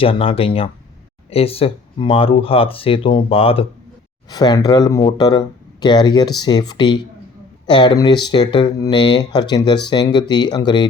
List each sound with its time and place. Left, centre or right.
0.0 s speech: left